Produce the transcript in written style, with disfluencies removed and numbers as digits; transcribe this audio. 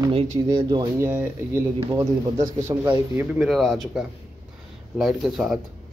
नई चीज़ें जो आई हैं, ये लो जी, बहुत ही ज़बरदस्त किस्म का एक ये भी मिरर आ चुका है लाइट के साथ।